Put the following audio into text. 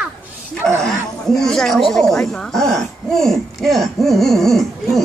Nu zijn we ze weer kwijt, maar.